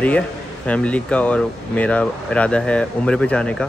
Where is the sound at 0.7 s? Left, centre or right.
Centre.